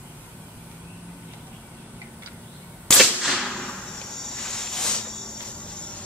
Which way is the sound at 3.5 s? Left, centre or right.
Centre.